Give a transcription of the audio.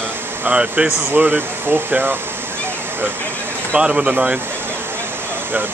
All right, bases loaded, full count. Bottom of the ninth. Got